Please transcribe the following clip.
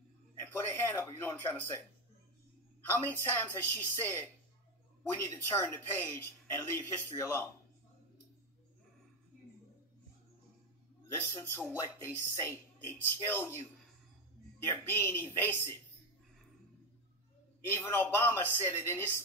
And put a hand up if you know what I'm trying to say. How many times has she said we need to turn the page and leave history alone? Listen to what they say. They tell you. They're being evasive. Even Obama said it in his